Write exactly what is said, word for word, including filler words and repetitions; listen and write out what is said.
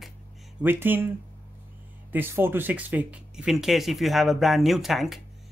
Within this four to six weeks, if in case if you have a brand new tank.